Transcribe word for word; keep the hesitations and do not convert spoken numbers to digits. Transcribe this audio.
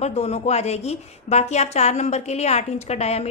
दोनों को आ जाएगी। बाकी आप चार नंबर के लिए आठ इंच का डायामीटर।